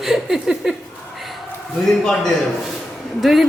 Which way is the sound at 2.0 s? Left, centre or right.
Centre.